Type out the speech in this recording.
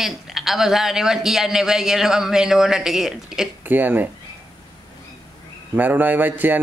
අවසානයේවත් කියන්න එපා කියලා මම මේ නෝනට කියන්නේ. මැරුණයිවත් කියන්න.